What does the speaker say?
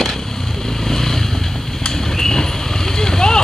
25。